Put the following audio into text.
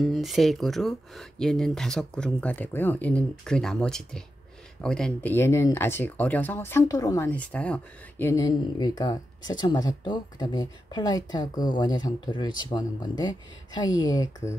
세 그루, 얘는 다섯 그루인가 되고요. 얘는 그 나머지들 여기다 했는데 얘는 아직 어려서 상토로만 했어요. 얘는 그러니까 세척마사토, 그 다음에 펄라이트하고 원예 상토를 집어넣은 건데 사이에 그